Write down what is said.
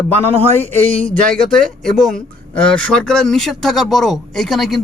বানানো হয় এই জায়গাতে এবং সরকারের নিষেধ থাকার পরও এইখানে কিন্তু।